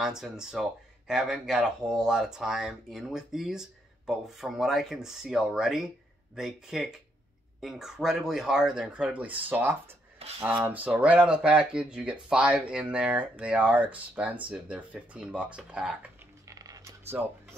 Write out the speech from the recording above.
So haven't got a whole lot of time in with these, but from what I can see already, they kick incredibly hard. They're incredibly soft. So right out of the package, you get 5 in there. They are expensive. They're 15 bucks a pack. So